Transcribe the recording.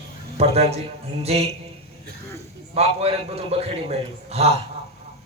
પ્રધાનજી. જી. બાપુ એને બધું બખેડી માર્યું. હા.